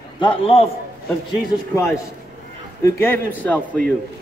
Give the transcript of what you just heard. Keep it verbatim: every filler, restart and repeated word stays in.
That love of Jesus Christ, who gave himself for you.